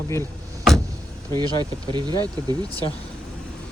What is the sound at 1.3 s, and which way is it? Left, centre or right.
Speech, centre.